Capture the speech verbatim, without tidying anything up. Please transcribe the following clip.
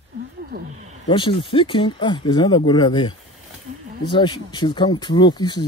When she's thinking, ah, there's another gorilla there. This is how she, she's come to look. If she's